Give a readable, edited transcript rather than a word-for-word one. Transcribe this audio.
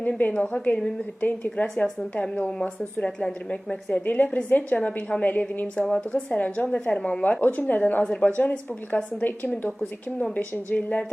Beynəlxalq elmi mühitdə inteqrasiyasının təmin olunmasını sürətləndirmək məqsədi ilə Prezident cənab İlham Əliyevin imzaladığı sərəncam və fərmanlar, o cümlədən Azərbaycan Respublikasında 2009-2015-ci illərdə.